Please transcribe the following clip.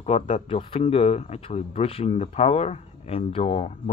Got that your finger actually bridging the power and your.